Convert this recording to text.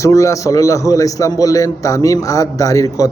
রাসূলুল্লাহ সাল্লাল্লাহু আলাইহি ইসলাম বললেন, তামিম আদ দারির।